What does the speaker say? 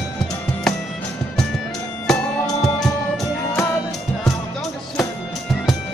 All we have is now. Dankeschön.